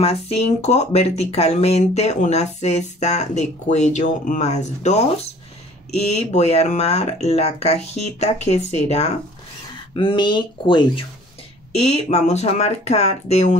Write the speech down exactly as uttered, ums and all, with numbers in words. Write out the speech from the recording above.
Más cinco verticalmente, una cesta de cuello más dos, y voy a armar la cajita que será mi cuello. Y vamos a marcar de un